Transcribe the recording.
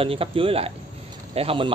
Lên cấp dưới lại để không mình.